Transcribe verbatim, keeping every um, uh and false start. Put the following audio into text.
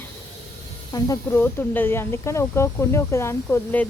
అంత గ్రోత్ ఉండదు. అందుకని ఒక కుండి ఒకదానికి వదిలేదు.